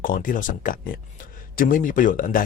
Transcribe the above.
กรที่เราสังกัดเนี่ย จึงไม่มีประโยชน์อันใด